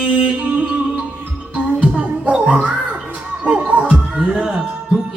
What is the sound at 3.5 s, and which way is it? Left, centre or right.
Music, right.